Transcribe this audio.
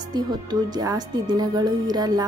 ಜಾಸ್ತಿ ಹೊತ್ತು, ಜಾಸ್ತಿ ದಿನಗಳು ಇರಲ್ಲ.